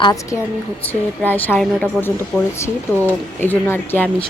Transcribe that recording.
আজকে আমি হচ্ছে প্রায় 9:30 পর্যন্ত পড়েছি, তো এই জন্য আর কি আমি।